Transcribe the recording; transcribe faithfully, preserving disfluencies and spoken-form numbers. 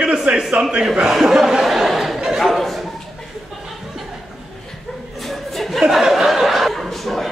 Gonna say something about it. Allison.